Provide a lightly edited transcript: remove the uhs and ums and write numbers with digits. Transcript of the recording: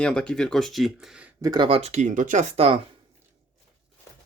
Nie mam takiej wielkości wykrawaczki do ciasta.